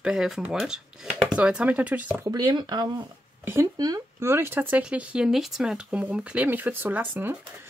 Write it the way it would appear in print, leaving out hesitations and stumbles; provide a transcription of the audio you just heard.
Behelfen wollt. So, jetzt habe ich natürlich das Problem, hinten würde ich tatsächlich hier nichts mehr drumherum kleben. Ich würde es so lassen.